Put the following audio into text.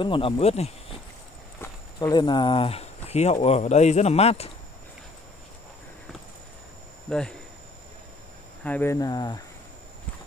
Vẫn còn ẩm ướt này, cho nên là khí hậu ở đây rất là mát. Đây, hai bên là.